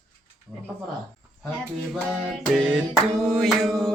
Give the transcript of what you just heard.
ഉറക്കെ പറ. Happy birthday to you.